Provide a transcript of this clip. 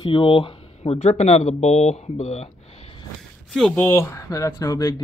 Fuel, we're dripping out of the bowl, the fuel bowl, but that's no big deal.